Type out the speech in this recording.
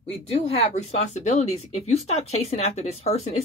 We do have responsibilities. If you stop chasing after this person, it's